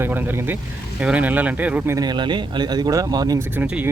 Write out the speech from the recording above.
ఇవ్వడం జరిగింది. ఎవరైనా వెళ్ళాలంటే రూట్ మీదనే వెళ్ళాలి. అది కూడా మార్నింగ్ 6 నుంచి.